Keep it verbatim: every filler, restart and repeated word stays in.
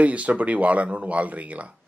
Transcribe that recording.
இஷ்டப்படி வாழணும்னு வாழ்றீங்களா?